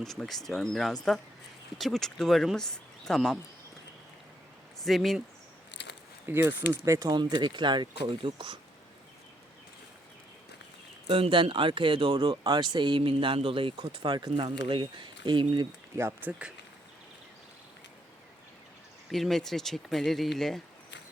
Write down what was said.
Konuşmak istiyorum biraz da. 2,5 duvarımız tamam. Zemin biliyorsunuz beton direkler koyduk. Önden arkaya doğru arsa eğiminden dolayı, kot farkından dolayı eğimli yaptık. 1 metre çekmeleriyle.